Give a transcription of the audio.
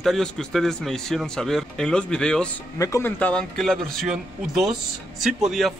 Que ustedes me hicieron saber en los videos, me comentaban que la versión U2 sí podía